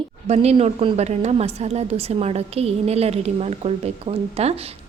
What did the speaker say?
ಬನ್ನಿ ನೋಡ್ಕೊಂಡು ಬರೋಣ ಮಸಾಲ ದೋಸೆ ಮಾಡೋಕ್ಕೆ ಏನೆಲ್ಲ ರೆಡಿ ಮಾಡ್ಕೊಳ್ಬೇಕು ಅಂತ.